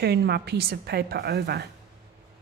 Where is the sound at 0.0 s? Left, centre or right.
Right.